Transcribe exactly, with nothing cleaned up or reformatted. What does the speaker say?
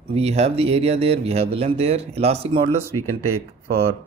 We have the area there, we have the length there. Elastic modulus we can take for